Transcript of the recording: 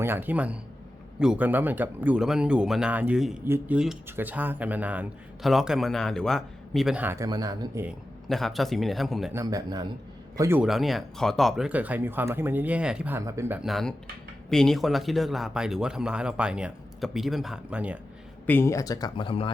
างอย่างที่มัน อยู่กันแล้วเหมือนกับอยู่แล้วมันอยู่มานานยื้อยื้อยื้อกระชากกันมานาน ทะเลาะกันมานานหรือว่ามีปัญหากันมานานนั่นเองนะครับชาวราศีมีนท่านผมแนะนำแบบนั้น เพราะอยู่แล้วเนี่ยขอตอบแล้วถ้าเกิดใครมีความรักที่มันแย่ๆที่ผ่านมาเป็นแบบนั้น ปีนี้คนรักที่เลิกลาไปหรือว่าทำร้ายเราไปเนี่ยกับปีที่มันผ่านมาเนี่ย ปีนี้อาจจะกลับมาทำร้าย